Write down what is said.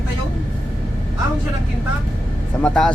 Tayo. Ahon siya ng kinta. Sa mataas.